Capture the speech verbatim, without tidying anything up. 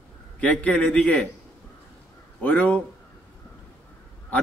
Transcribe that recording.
K K ലതികയെ ഒരു.